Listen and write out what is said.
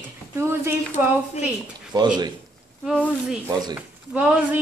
Fuzzy 4 feet. Fuzzy. Fuzzy. Fuzzy. Fuzzy.